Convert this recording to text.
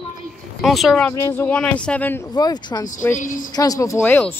Also arriving is the 197 Royal with Transport for Wales.